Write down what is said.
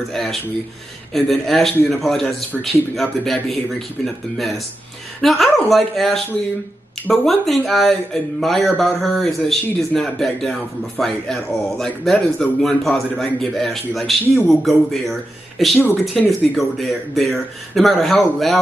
Ashley. And then Ashley then apologizes for keeping up the bad behavior and keeping up the mess. Now, I don't like Ashley, but one thing I admire about her is that she does not back down from a fight at all. Like, that is the one positive I can give Ashley. Like, she will go there, and she will continuously go there, no matter how loud.